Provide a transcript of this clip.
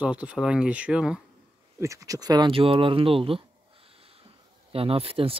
6 falan geçiyor ama 3.30 falan civarlarında oldu. Yani hafiften.